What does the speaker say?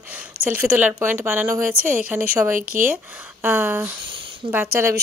Selfie তোলার point বানানো হয়েছে। এখানে সবাই গিয়ে বাচ্চারা।